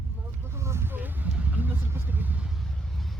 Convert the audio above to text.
Ano na sa plastic?